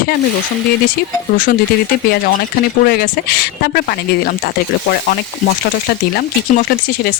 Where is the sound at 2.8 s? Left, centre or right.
Left.